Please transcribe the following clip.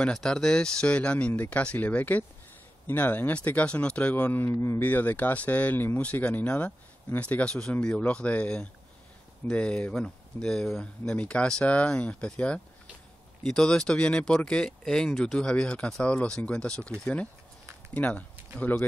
Buenas tardes, soy el admin de Castle Beckett. Y nada, en este caso no os traigo un vídeo de Castle, ni música, ni nada. En este caso es un videoblog de mi casa en especial. Y todo esto viene porque en YouTube habéis alcanzado los 50 suscripciones. Y nada, lo